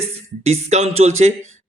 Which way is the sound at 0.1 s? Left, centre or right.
Right.